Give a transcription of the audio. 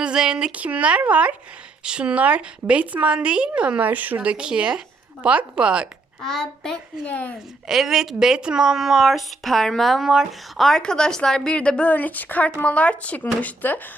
Üzerinde kimler var? Şunlar Batman değil mi Ömer şuradaki? Bak bak. Aa, Batman. Evet, Batman var, Superman var. Arkadaşlar, bir de böyle çıkartmalar çıkmıştı.